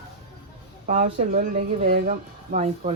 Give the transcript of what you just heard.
അപ്പോൾ ആവശ്യമുള്ളവരുണ്ടെങ്കിൽ വേഗം വാങ്ങിക്കോളൂ.